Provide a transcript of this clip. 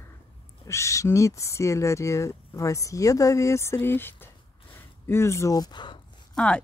Schnittsellerie weiß jeder, wie es riecht. Ysop. Ah,